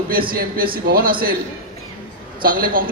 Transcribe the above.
UPSC MPSC भवन असेल, चांगले.